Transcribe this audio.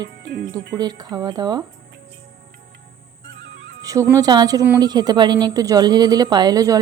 দুপুরের খাওয়া দাওয়া। শুকনো চানাচুর মুড়ি খেতে পারিনি, একটু জল ঢেলে দিলে পায়েলও জল।